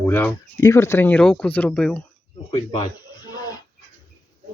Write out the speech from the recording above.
Гуляв. Ігор тренування зробив. Ну, хоч бать.